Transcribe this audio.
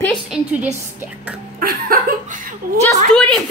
Piss into this stick. Just do it in.